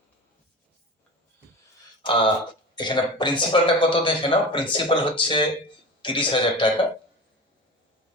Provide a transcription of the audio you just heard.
এখানে প্রিন্সিপালটা কত দেখে নাও। প্রিন্সিপাল হচ্ছে 30,000 টাকা।